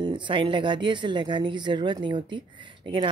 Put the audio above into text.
Sign लगा दिया, इसे लगाने की ज़रूरत नहीं होती, लेकिन।